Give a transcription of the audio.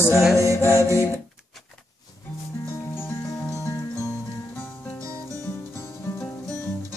볼까요?